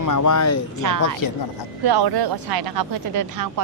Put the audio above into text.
มาไหว้หลวงพ่อเขียนก่อนครับ เพื่อเอาเลิกษ์เอาชัยนะคะ เพื่อจะเดินทางปลอด